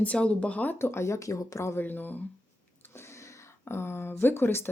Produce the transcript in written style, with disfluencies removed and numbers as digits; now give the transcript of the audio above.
Потенціалу багато, а як його правильно використати?